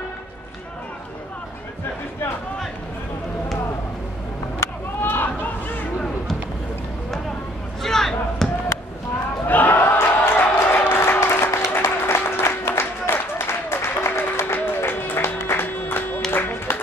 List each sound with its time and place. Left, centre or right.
5.0 s a sound: left
7.8 s basketball bounce: centre
9.5 s a sound: left
9.8 s music: left
11.7 s applause: left
14.5 s music: left
15.6 s music: left